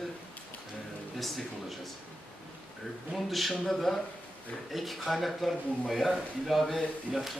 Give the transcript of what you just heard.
Destek olacağız. Bunun dışında da ek kaynaklar bulmaya, ilave yatırım.